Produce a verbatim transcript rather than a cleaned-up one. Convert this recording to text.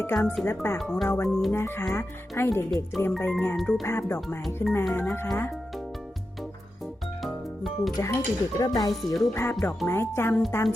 กรรมศิลปะของเราวันนี้นะคะ ให้เด็กๆเตรียมใบงานรูปภาพดอกไม้ขึ้นมานะคะ คุณครูจะให้เด็กๆระบายสีรูปภาพดอกไม้จำตาม